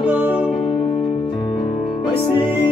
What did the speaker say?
Во сне.